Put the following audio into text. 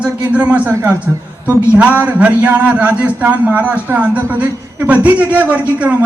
છે, કેન્દ્રમાં સરકાર છે. તો બિહાર, હરિયાણા, રાજસ્થાન, મહારાષ્ટ્ર, આંધ્રપ્રદેશ એ બધી જગ્યાએ વર્ગીકરણ.